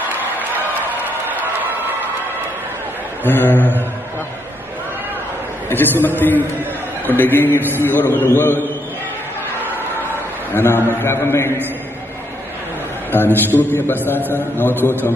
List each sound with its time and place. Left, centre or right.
0.8 s a sound: right
3.3 s a man's voice: left
5.7 s a man's voice: left
10.5 s a man's voice: left
13.1 s a man's voice: left